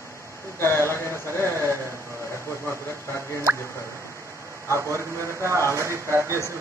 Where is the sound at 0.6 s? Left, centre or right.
Left.